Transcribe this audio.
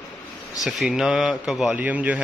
सफ़ीना का वॉल्यूम जो है।